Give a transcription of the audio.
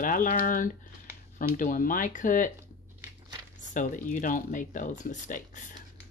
I learned from doing my cut so that you don't make those mistakes.